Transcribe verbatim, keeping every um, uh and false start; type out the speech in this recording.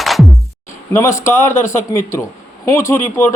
નમસ્કાર દર્શક મિત્રો, હું છું રિપોર્ટર.